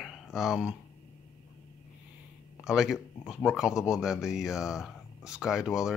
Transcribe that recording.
I like it more comfortable than the Sky-Dweller.